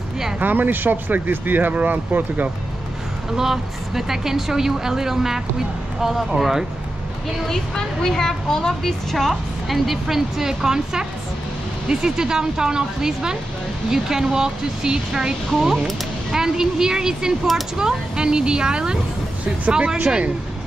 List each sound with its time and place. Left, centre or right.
0.4 s speech: right
3.3 s speech: centre
7.4 s a woman's voice: centre